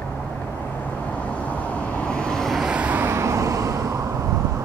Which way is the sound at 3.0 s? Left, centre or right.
Right.